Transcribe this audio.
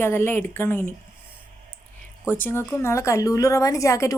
അതെല്ലാം എടുക്കണം ഇനി. കൊച്ചുങ്ങൾക്കും നാളെ കല്ലൂലു റവാന് ജാക്കറ്റ്.